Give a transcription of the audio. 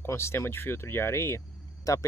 Com o sistema de filtro de areia. Tá.